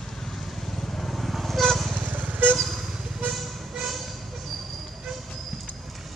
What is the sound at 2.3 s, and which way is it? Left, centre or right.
Vehicle, right.